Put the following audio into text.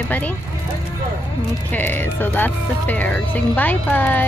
Buddy? Okay, so that's the fair. Saying bye-bye.